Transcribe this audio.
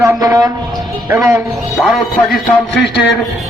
আন্দোলন এবং ভারত পাকিস্তান সৃষ্টির।